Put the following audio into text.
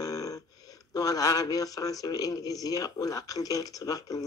اللغة العربية، الفرنسية والانجليزية، والعقل ديالك تبارك الله.